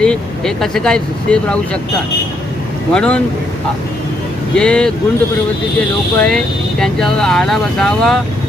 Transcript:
हे कसे काय सेफ राहू शकतात? म्हणून जे गुंड प्रवृत्तीचे लोक आहे त्यांच्यावर आळा बसावा.